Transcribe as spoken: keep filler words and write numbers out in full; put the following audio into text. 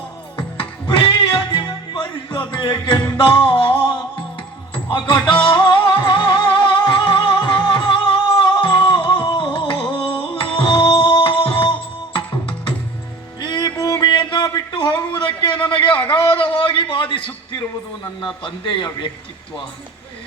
ಪ್ರಿಯದಿ ಪರಿಸಬೇಕೆಂದ ಅಕಟ. ಈ ಭೂಮಿಯನ್ನ ಬಿಟ್ಟು ಹೋಗುವುದಕ್ಕೆ ನನಗೆ ಅಗಾಧವಾಗಿ ಬಾಧಿಸುತ್ತಿರುವುದು ನನ್ನ ತಂದೆಯ ವ್ಯಕ್ತಿತ್ವ.